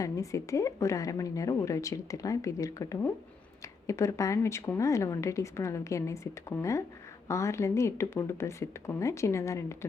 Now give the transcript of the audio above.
தண்ணி சேர்த்து ஒரு அரை மணி நேரம் ஊற வச்சு எடுத்துக்கலாம். இப்போ இது இருக்கட்டும். இப்போ ஒரு பேன் வச்சுக்கோங்க. அதில் 1.5 டீஸ்பூன் அளவுக்கு எண்ணெய் சேர்த்துக்கோங்க. 6லேருந்து 8 பூண்டு பல் சேர்த்துக்கோங்க. சின்னதாக 2 துண்டு.